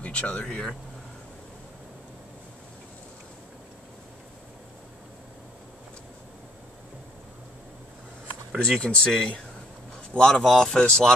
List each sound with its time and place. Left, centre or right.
0.0 s speech: left
8.6 s speech: centre